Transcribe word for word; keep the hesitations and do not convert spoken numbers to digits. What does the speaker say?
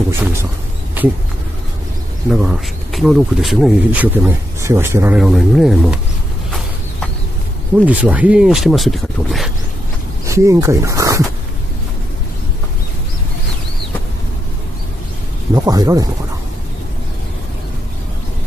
ご主人さん。き、なんか気の毒ですよね。一生懸命世話してられるのにね。もう本日は閉園してますって書いておるね。閉園かいな。中入られんのかな。